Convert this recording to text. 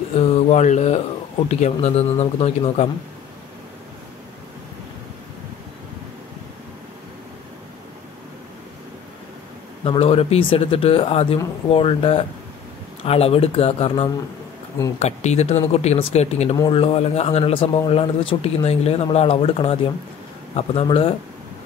വാളിൽ ഒട്ടിക്കാമെന്നതെന്ന് നമുക്ക് നോക്കി നോക്കാം. നമ്മൾ ഓരോ പീസ് എടുത്തിട്ട് ആദ്യം വാളിന്റെ അളവെടുക്കുക. കാരണം കട്ട് ചെയ്തിട്ട് നമുക്ക് ഒട്ടിക്കണം, സ്കേർട്ടിങ്ങിന്റെ മുകളിലോ അല്ലെങ്കിൽ അങ്ങനെയുള്ള സംഭവങ്ങളിലാണ് ഇത് വെച്ച് ഒട്ടിക്കുന്നതെങ്കിൽ നമ്മൾ അളവെടുക്കണം ആദ്യം. അപ്പോൾ നമ്മൾ